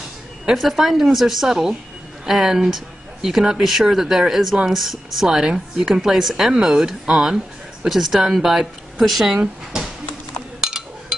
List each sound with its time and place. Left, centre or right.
0.6 s a woman's voice: centre